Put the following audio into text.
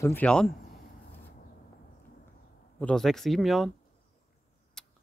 5 Jahren oder 6, 7 Jahren.